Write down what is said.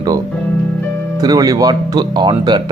திருவழிபாட்டு ஆண்டு.